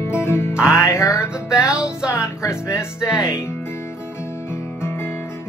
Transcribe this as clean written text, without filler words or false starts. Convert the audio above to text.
I heard the bells on Christmas Day.